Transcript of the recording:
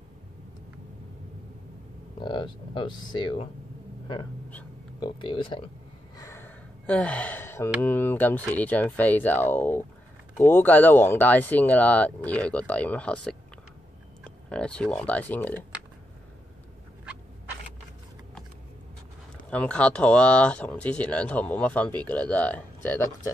喺度笑，個表情。唉，咁今次呢張飛就估計都係黃大仙噶啦，而佢個底咁黑色，係似黃大仙嘅啫。咁卡套啊，同之前兩套冇乜分別噶啦，真係，淨係得隻。